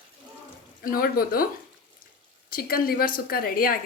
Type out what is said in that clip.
ನೋಡ್ಬೋದು, chicken liver sukka ready ಆಗಿದೆ.